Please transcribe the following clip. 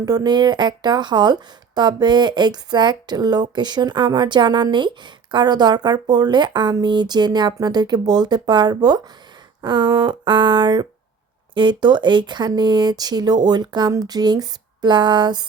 লন্ডনের একটা হল, তবে এক্স্যাক্ট লোকেশন আমার জানা নেই। কারো দরকার পড়লে আমি জেনে আপনাদেরকে বলতে পারবো। আর এই তো এইখানে ছিল welcome drinks plus.